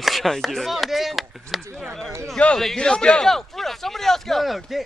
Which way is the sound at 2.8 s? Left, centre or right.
Left.